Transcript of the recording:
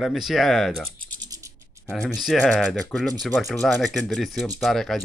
راه ماشي هذا، أنا ماشي هذا، كلهم تبارك الله أنا كندريسيهم بالطريقة.